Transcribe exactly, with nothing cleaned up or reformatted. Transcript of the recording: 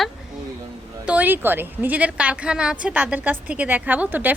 তৈরি করে, নিজেদের কারখানা আছে, তাদের কাছ থেকে দেখাবো। তো।